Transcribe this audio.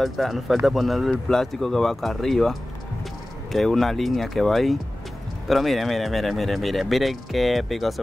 Nos falta ponerle el plástico que va acá arriba, que es una línea que va ahí. Pero miren, miren, miren, miren, miren, miren qué épico se